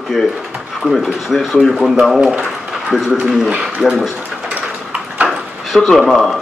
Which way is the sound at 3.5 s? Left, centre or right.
Right.